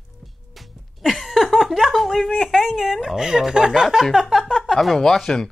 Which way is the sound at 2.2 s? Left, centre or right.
Centre.